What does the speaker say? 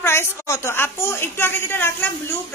Price কত আপু? একটু আগে যেটা রাখলাম ব্লু।